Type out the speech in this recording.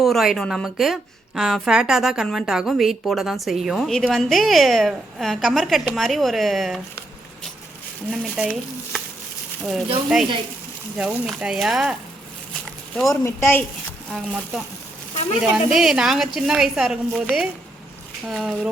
ஆகிடும் நமக்கு. ஃபேட்டாக தான் கன்வெர்ட் ஆகும், வெயிட் போட தான் செய்யும். இது வந்து கமர்கட்டு மாதிரி ஒரு என்ன மிட்டாய், ஒரு மிட்டாய், ஜவு மிட்டாயா, ஒரு மிட்டாய். ஆக மொத்தம் இது வந்து நாங்கள் சின்ன வயசாக இருக்கும்போது.